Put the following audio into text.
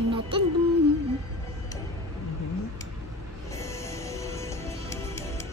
Natin.